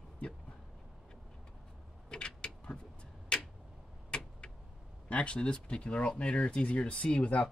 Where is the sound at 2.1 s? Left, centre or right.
Left.